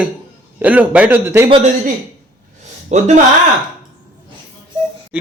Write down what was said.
వెళ్ళు బయట వద్దు, తెగిపోతుంది ఇది. వద్దుమా.